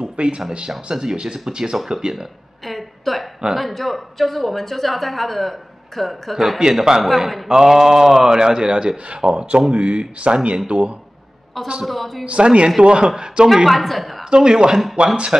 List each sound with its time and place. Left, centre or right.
0.0 s speech: right
0.7 s speech: right
2.6 s a sound: centre
3.5 s a woman's voice: centre
6.6 s speech: centre
7.0 s a woman's voice: centre
7.4 s mantra: right
8.4 s speech: right
11.8 s a woman's voice: centre
12.3 s speech: right
13.7 s a woman's voice: centre
14.3 s speech: right
15.0 s speech: right